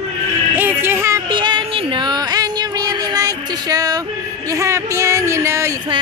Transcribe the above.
If you're happy and you know, and you really like to show, you're happy and you know, you clap.